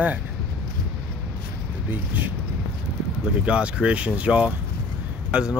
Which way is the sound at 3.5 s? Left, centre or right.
Centre.